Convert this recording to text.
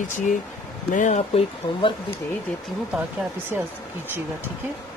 लीजिए, मैं आपको एक होमवर्क भी दे देती हूँ ताकि आप इसे कीजिएगा, ठीक है।